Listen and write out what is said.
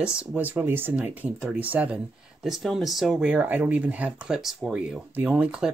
This was released in 1937. This film is so rare I don't even have clips for you. The only clip